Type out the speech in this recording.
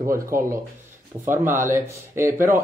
Poi il collo può far male, però.